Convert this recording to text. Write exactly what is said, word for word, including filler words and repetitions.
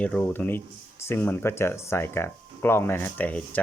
รูตรงนี้ซึ่งมันก็จะใส่กับกล้องได้นะแต่เห็นจะ